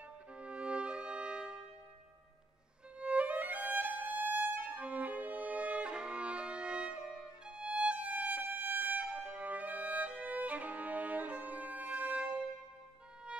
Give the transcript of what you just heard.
(no speech)